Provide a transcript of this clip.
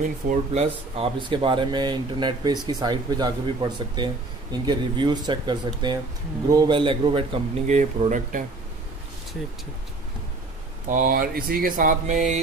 4 plus. आप इसके बारे में इंटरनेट पे इसकी साइट पे जाके भी पढ़ सकते हैं, इनके रिव्यूज़ चेक कर सकते हैं। Grow well Agrovet company के ये प्रोडक्ट हैं। ठीक ठीक। और इसी के साथ में।